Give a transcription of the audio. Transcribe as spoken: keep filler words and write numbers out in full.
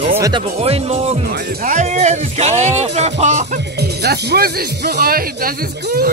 Das wird er bereuen morgen. Nein, ich kann eh nicht mehr fahren. Das muss ich bereuen, das ist gut.